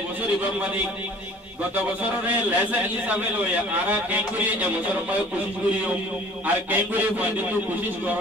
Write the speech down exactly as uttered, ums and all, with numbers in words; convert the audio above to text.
বছর ইবাম মানে গত বছরের লেসন হিসাবে লই আরা কেঙ্গুরি এবছর মই কোশিশ করিও আর কেঙ্গুরি ফান্ডিতু কোশিশ।